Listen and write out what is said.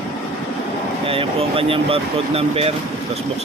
Ayan po ang kanyang barcode number. Tapos buksan.